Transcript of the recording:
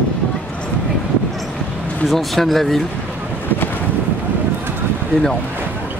Plus ancien de la ville. Énorme.